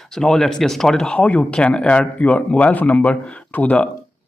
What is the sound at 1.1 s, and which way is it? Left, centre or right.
Speech, left.